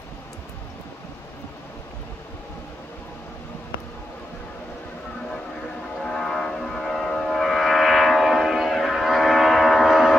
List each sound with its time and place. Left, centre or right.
5.9 s vehicle: centre
9.8 s train: centre